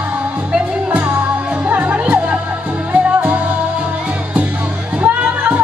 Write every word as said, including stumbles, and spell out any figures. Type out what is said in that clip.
เป็นบานถ้ามันเหลืองไม่รอ เมื่อ